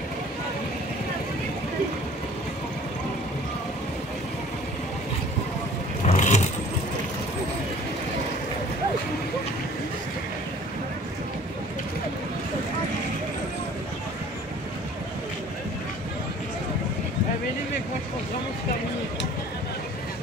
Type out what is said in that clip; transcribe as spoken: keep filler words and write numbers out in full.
Mais les mecs, moi je pense vraiment que c'est terminé.